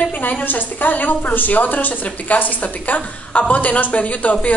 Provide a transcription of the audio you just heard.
Πρέπει να είναι ουσιαστικά λίγο πλουσιότερο σε θρεπτικά συστατικά από ότι ενός παιδιού το οποίο